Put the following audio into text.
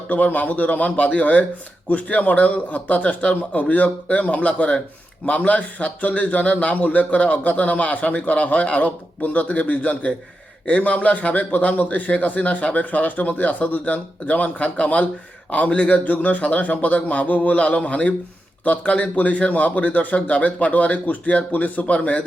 October Mahmudur Rahman বাদী হয়ে Kushtia model হত্যা চেষ্টার অভিযোগে মামলা করেন। মামলায় 47 জনের নাম উল্লেখ করে অজ্ঞাতনামা আসামি করা হয় আরও 15 থেকে 20 জনকে। এই মামলায় সাবেক প্রধানমন্ত্রী শেখ হাসিনা, সাবেক স্বরাষ্ট্রমন্ত্রী আসাদুজ্জামান খান কামাল, আওয়ামী লীগের যুগ্ম সাধারণ সম্পাদক মাহবুবুল আলম হানিফ, তৎকালীন পুলিশের মহাপরিদর্শক জাবেদ পাটোয়ারি, কুষ্টিয়ার পুলিশ সুপার মেহেদী।